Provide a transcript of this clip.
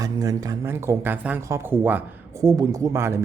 เงินการมั่นคงการสร้างครอบครัว คู่บุญคู่บาร